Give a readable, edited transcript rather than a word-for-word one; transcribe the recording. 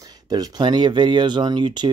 There's plenty of videos on YouTube.